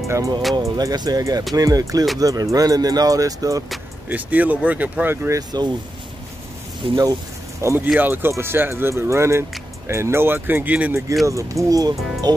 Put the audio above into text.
Like I said, I got plenty of clips of it running and all that stuff. It's still a work in progress, so you know, I'm gonna give y'all a couple shots of it running. And no, I couldn't get in the Gilza pool.